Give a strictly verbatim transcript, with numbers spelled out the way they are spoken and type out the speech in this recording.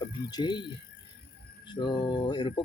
B J. So, ito po.